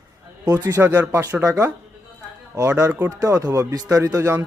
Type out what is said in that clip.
25,500 টাকা। অর্ডার করতে অথবা বিস্তারিত জানতে।